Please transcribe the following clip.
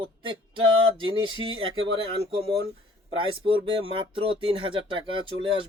প্রত্যেকটা জিনিসই একেবারে আনকমন। প্রাইস পড়বে মাত্র 3000 টাকা। চলে আসবে।